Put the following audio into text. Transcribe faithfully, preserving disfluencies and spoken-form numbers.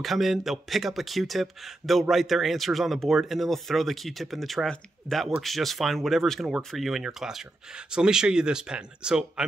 Come in, they'll pick up a Q-tip, they'll write their answers on the board, and then they'll throw the Q-tip in the trash. That works just fine, whatever's gonna work for you in your classroom. So let me show you this pen. So I'm